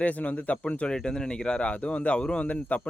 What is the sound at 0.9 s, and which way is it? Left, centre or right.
Speech, left.